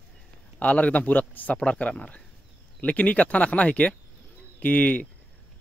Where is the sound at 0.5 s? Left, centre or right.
Left.